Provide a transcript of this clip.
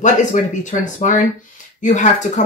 What is going to be transpiring? You have to come.